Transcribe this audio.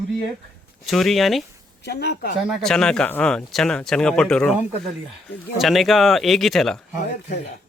चूरी एक। चूरी यानी? चना का। चना का। चना का, हाँ, चना, శనగపొట్టు. गेहूं का दलिया। चने का एक ही थैला। हाँ, एक थैला।